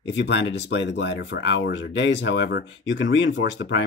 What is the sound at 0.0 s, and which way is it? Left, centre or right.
Speech, left.